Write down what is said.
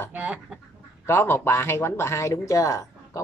Dạ. Có một bà hay quánh bà hai đúng chưa? Có.